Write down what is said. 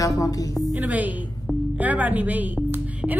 Off my piece. In a bag. Everybody need bags.